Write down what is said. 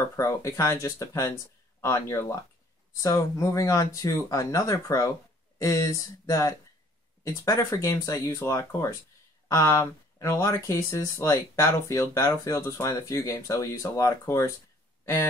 A pro. It kind of just depends on your luck. So moving on to another pro is that it's better for games that use a lot of cores. In a lot of cases, like Battlefield is one of the few games that will use a lot of cores. And